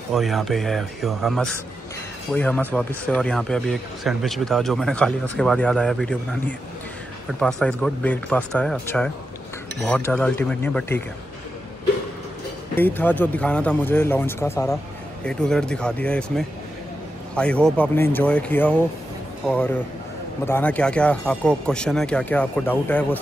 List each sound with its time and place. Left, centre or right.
0.1 s speech: centre
12.7 s speech: centre